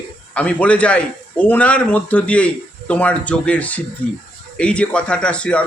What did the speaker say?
আমি বলে যাই, ওনার মধ্য দিয়েই তোমার যোগের সিদ্ধি। এই যে কথাটা শ্রী।